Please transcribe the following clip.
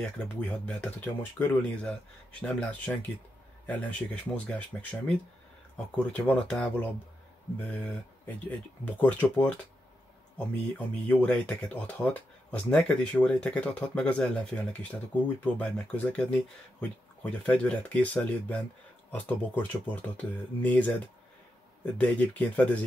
Helyekre bújhat be. Tehát, hogyha most körülnézel, és nem látsz senkit, ellenséges mozgást, meg semmit, akkor, hogyha van a távolabb egy bokorcsoport, ami jó rejteket adhat, az neked is jó rejteket adhat, meg az ellenfélnek is. Tehát akkor úgy próbálj meg közlekedni, hogy a fegyvered készenlétben azt a bokorcsoportot nézed, de egyébként fedezék.